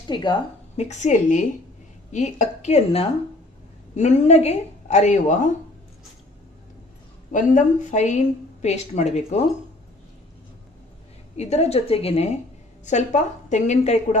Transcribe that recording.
ಈಗ ಮಿಕ್ಸಿಯಲ್ಲಿ ಈ ಅಕ್ಕಿಯನ್ನು ನುಣ್ಣಗೆ ಅರೆಯುವ ಒಂದಂ ಫೈನ್ ಪೇಸ್ಟ್ ಮಾಡಬೇಕು. ಇದರ ಜೊತೆಗೇನೆ ಸ್ವಲ್ಪ ತೆಂಗಿನಕಾಯಿ ಕೂಡ.